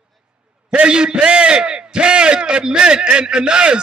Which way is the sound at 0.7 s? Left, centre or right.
Right.